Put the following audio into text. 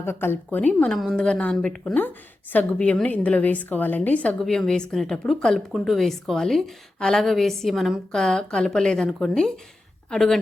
కలుపుకొని మనం ముందుగా నానబెట్టుకున్న సగ్గుబియ్యంని ఇందులో వేసుకోవాలండి. సగ్గుబియ్యం వేసుకునేటప్పుడు కలుపుకుంటూ వేసుకోవాలి. అలాగ వేసి మనం కలపలేదనుకోండి అడుగంటి.